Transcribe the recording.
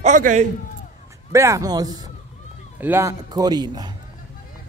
Ok, veamos la Corina.